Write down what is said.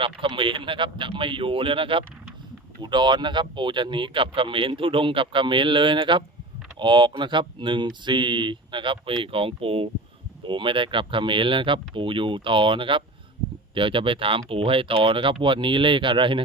ลับเขมรนะครับ จะไม่อยู่เลยนะครับ อุดรนะครับ ปู่จะหนีกลับเขมรธุดงค์กลับเขมรเลยนะครับ ออกนะครับ14นะครับนี่ของปู่ปู่ไม่ได้กลับเขมรแล้วนะครับ ปู่อยู่ต่อนะครับ เดี๋ยวจะไปถามปู่ให้ต่อนะครับงวดนี้เลขอะไรนะ